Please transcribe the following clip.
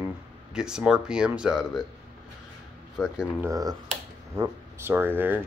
Get some RPMs out of it. If I can, oh, sorry there.